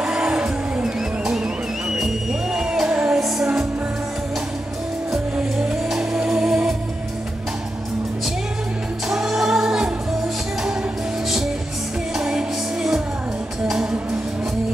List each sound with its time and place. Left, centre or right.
0.0 s music: right
2.5 s music: centre
3.2 s music: centre
5.9 s music: centre
9.1 s music: centre
12.2 s music: centre